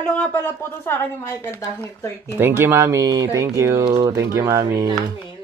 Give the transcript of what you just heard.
Ano nga pala po to sa akin ni Michael dahil 13 Thank you, Mami. Thank you. Thank you, Mami. Namin.